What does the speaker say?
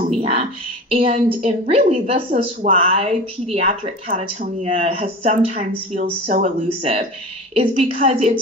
And really, this is why pediatric catatonia has sometimes feels so elusive, is because it's